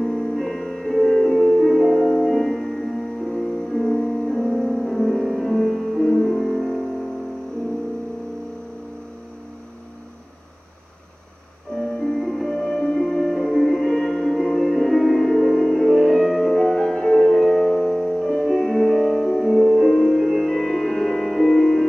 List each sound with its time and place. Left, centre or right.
0.0 s music: centre
12.0 s music: centre
17.4 s music: centre